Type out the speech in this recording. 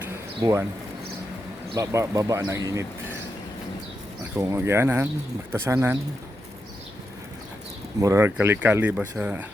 Buwan, baba baba ng init. Akong agyanan, baktasanan. Murag kali-kali ba sa.